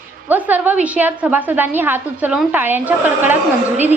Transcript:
व सर्व विषयात सभासदांनी हात उचलवून टाळ्यांच्या कडकडात मंजुरी दिली.